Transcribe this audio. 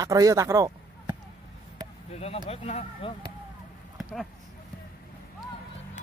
Takro ya takro.